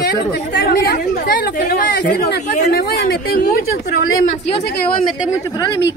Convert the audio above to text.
Mira, ¿sabes lo que le voy a decir? Una cosa, me voy a meter en muchos problemas. Yo sé que me voy a meter en muchos problemas. Y